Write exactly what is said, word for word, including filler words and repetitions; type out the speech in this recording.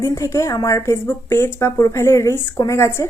দিন থেকে আমার ফেসবুক পেজ বা প্রোফাইলের রিচ কমে গেছে।